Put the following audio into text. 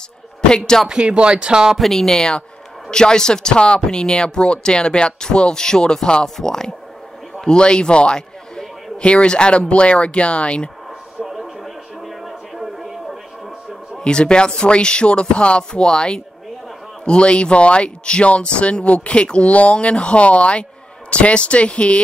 Picked up here by Tarpany now. Joseph Tarpany now brought down about 12 short of halfway. Levi. Here is Adam Blair again. He's about 3 short of halfway. Levi Johnson will kick long and high. Tester here.